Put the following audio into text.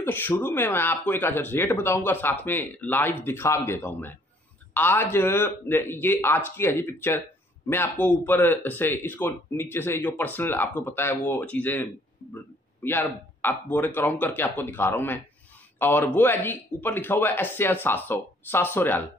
तो शुरू में मैं आपको एक आज रेट बताऊंगा, साथ में लाइव दिखा भी देता हूं मैं। आज ये आज की है जी पिक्चर। मैं आपको ऊपर से इसको नीचे से जो पर्सनल आपको पता है वो चीज़ें यार आप वो क्रोम करके आपको दिखा रहा हूं मैं। और वो है जी ऊपर लिखा हुआ है SAL 700 रियाल।